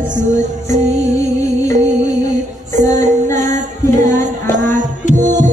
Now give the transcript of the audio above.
Suci senadyan aku.